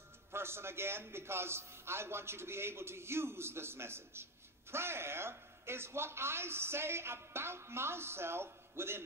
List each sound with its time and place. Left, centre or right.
0.3 s a man's voice: right